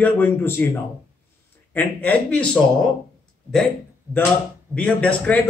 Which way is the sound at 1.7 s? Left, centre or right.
Centre.